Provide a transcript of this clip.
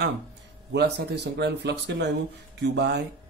આમ ગોળા સાથે સંકળાયેલું ફ્લક્સ કેટલું આવ્યું? ક્યુ બાય.